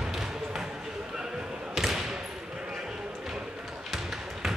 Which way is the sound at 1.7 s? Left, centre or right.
Centre.